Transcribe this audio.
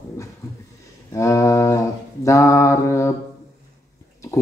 Dar